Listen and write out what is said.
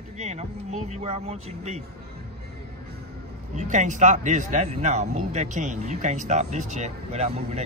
Again, I'm gonna move you where I want you to be. You can't stop this. That no, move that king. You can't stop this check without moving that.